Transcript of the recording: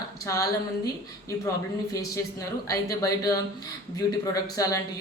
చాలామంది ఈ ప్రాబ్లమ్ని ఫేస్ చేస్తున్నారు. అయితే బయట బ్యూటీ ప్రొడక్ట్స్ అలాంటివి.